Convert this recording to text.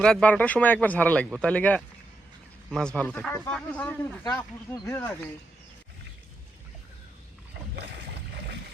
রাত 12টার সময় একবার ঝাড়া লাগবে, তাহলে গা মাছ ভালো থাকবো।